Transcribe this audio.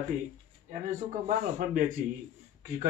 Thì em sẽ giúp các bác là phân biệt chỉ cần.